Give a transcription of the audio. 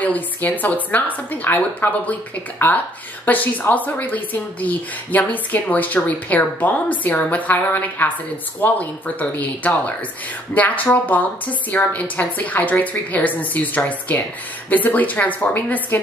Oily skin, so it's not something I would probably pick up, but she's also releasing the Yummy Skin Moisture Repair Balm Serum with hyaluronic acid and squalene for $38. Natural balm to serum intensely hydrates, repairs, and soothes dry skin, visibly transforming the skin.